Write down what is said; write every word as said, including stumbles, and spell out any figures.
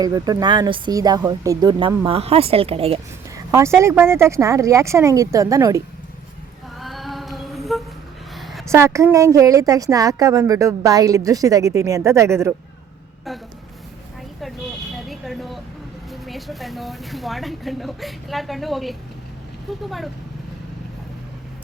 ಹೇಳ್ಬಿಟ್ಟು ನಾನು ಸೀದಾ ಹೊರಟಿದ್ದು ನಮ್ಮ ಹಾಸ್ಟೆಲ್ ಕಡೆಗೆ. ಹಾಸ್ಟೆಲಿಗೆ ಬಂದ ತಕ್ಷಣ ರಿಯಾಕ್ಷನ್ ಹೆಂಗಿತ್ತು ಅಂತ ನೋಡಿ. ಸೊ ಅಕ್ಕಂಗೆ ಹೆಂಗೆ ಹೇಳಿದ ತಕ್ಷಣ ಅಕ್ಕ ಬಂದ್ಬಿಟ್ಟು ಬಾಯಿಲಿ ದೃಷ್ಟಿ ತೆಗಿತೀನಿ ಅಂತ ತೆಗೆದ್ರು. ತಾಯಿ ಕಣ್ಣು, ನದಿ ಕಣ್ಣು, ನಿಮ್ಮ ಮೇಷ್ಟ್ರ ಕಣ್ಣು, ನಿಮ್ಮ ವಾರ್ಡನ್ ಕಣ್ಣು, ಎಲ್ಲ ಕಣ್ಣು ಹೋಗ್ಲಿ. ತೂತು ಮಾಡು.